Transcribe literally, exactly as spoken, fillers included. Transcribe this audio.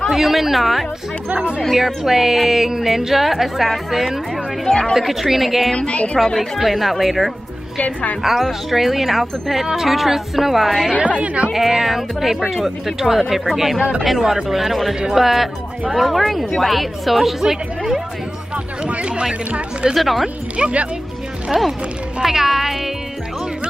Human Knot. We are playing Ninja Assassin, the Katrina game. We'll probably explain that later. Game time. Australian Alphabet, Two Truths and a Lie, and the paper, to the toilet paper game, and water balloons. I don't want to do water. But we're wearing white, so it's just like, oh my goodness. Is it on? Yep. Oh. Hi guys.